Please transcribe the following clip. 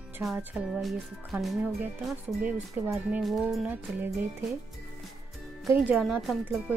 छाछ हलवा ये सब खाने में हो गया था सुबह। उसके बाद में वो ना चले गए थे, कहीं जाना था, मतलब कोई।